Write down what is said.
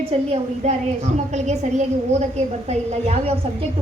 ಅಲ್ಲಿ ಅವರು ಇದ್ದಾರೆ, ಎಷ್ಟು ಮಕ್ಕಳಿಗೆ ಸರಿಯಾಗಿ ಓದಕ್ಕೆ ಬರ್ತಾ ಇಲ್ಲ, ಯಾವ್ಯಾವ ಸಬ್ಜೆಕ್ಟ್.